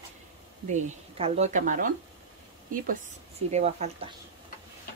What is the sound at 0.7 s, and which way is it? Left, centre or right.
Speech, right.